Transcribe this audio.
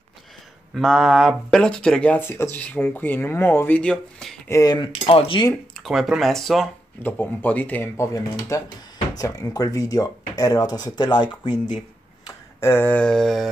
Ma bella a tutti ragazzi, oggi siamo qui in un nuovo video e oggi, come promesso, dopo un po' di tempo ovviamente, siamo in quel video è arrivato a 7 like, quindi.